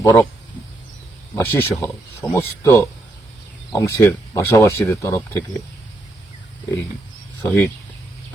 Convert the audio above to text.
বরকবাসী সহ সমস্ত অংশের ভাষাভাষীদের তরফ থেকে এই শহীদ।